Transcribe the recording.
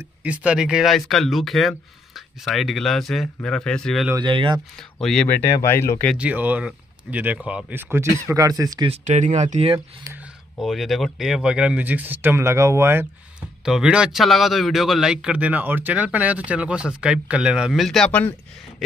इस तरीके का इसका लुक है, साइड ग्लास है, मेरा फेस रिवील हो जाएगा। और ये बैठे हैं भाई लोकेश जी। और ये देखो आप, इस कुछ इस प्रकार से इसकी स्टीयरिंग आती है। और ये देखो टेप वगैरह म्यूजिक सिस्टम लगा हुआ है। तो वीडियो अच्छा लगा तो वीडियो को लाइक कर देना और चैनल पर नए हो तो चैनल को सब्सक्राइब कर लेना। मिलते हैं अपन।